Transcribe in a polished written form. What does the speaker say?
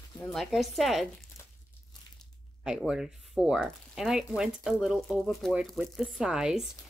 And like I said, I ordered 4, and I went a little overboard with the size.